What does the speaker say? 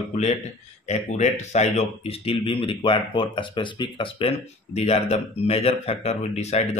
Calculate accurate size of steel beam required for a specific span. These are the major factor which decide.